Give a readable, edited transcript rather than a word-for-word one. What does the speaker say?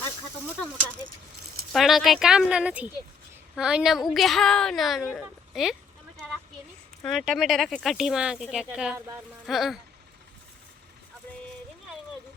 હરખા તો મોટા મોટા છે. પણ આ કઈ કામના નથી. હા, એના ઉગે હા નાનું હે. ટમેટા રાખીએ નહીં. હા, ટમેટા રાખે કઢીમાં કે ક્યાંક. બારમાં. હા. આપણે રીંગણા.